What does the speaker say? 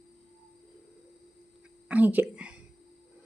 ಹೀಗೆ.